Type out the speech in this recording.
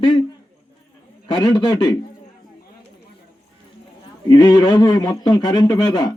Current తోటి ఇది ఈరోజు మొత్తం కరెంటు మీద.